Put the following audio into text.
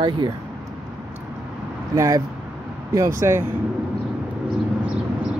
Right here. And I've, you know what I'm saying?